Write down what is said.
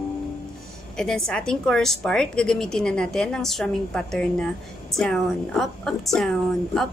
And then sa ating chorus part, gagamitin na natin ang strumming pattern na down, up, up, down, up,